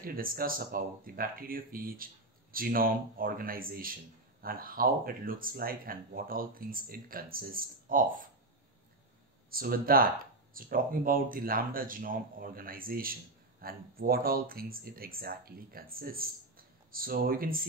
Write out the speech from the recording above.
Discuss about the bacteriophage genome organization and how it looks like and what all things it consists of. So with that, so talking about the lambda genome organization and what all things it exactly consists. So you can see